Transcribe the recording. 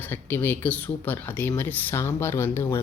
சட்னி வகைக்கு சூப்பர். அதே மாதிரி சாம்பார் வந்து உங்களுக்கு.